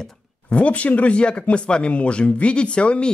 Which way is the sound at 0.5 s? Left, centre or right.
Left.